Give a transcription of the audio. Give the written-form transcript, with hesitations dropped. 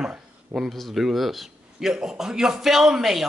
What am I supposed to do with this? You film me.